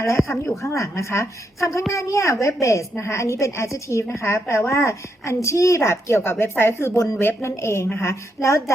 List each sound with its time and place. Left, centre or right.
0.3 s a woman's voice: left